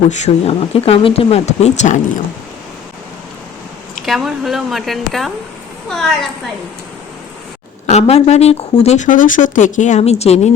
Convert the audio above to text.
অবশ্যই আমাকে কমেন্টের মাধ্যমে জানিও। কেমন হলো মাটনটা? ফাড়াফাড়ি। আমার বাড়ির খুদে সদস্য থেকে আমি জেনে।